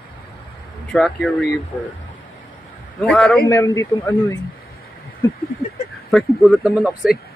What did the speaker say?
Truckee River. Nung araw meron ditong ano eh. Gulat naman ako sa.